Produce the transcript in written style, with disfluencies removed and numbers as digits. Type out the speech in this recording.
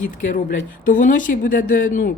Дітки роблять, то воно ще й буде ну,